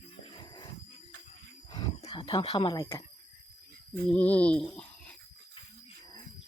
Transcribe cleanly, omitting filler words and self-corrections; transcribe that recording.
เขาทำอะไรกัน นี่